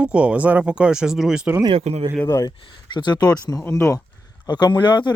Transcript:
Зараз покажу ще з другої сторони, як воно виглядає. Що це точно. Ондо. Акумулятор.